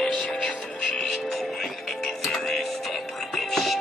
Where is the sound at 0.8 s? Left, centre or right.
Centre.